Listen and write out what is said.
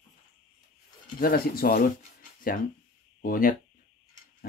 Rất là xịn sò luôn, xẻng của Nhật.